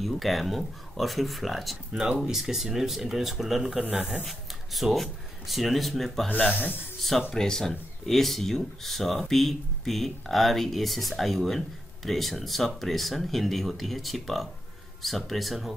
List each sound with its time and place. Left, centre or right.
0.0 s speech: centre
6.3 s speech: left
7.0 s speech: centre